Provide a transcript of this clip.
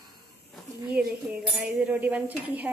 ये देखिएगा, ये रोटी बन चुकी है।